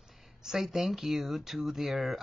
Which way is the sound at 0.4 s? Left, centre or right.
Centre.